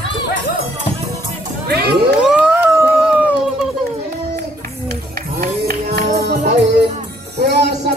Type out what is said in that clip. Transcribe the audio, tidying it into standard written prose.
Akhirnya poin 2-1.